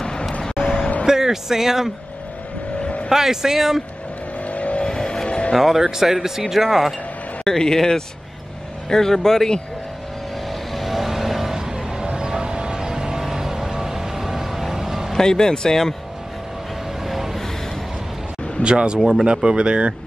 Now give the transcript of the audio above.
There's Sam. Hi, Sam. Oh, they're excited to see Jaw. There he is. There's our buddy. How you been, Sam? Jaw's warming up over there.